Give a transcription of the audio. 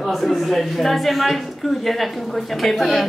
Az egy. De azért majd küldje nekünk, hogyha Képeken.